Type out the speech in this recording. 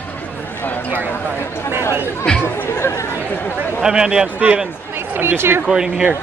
Hi, Mandy. I'm Steven. Nice to meet you. I'm just recording here.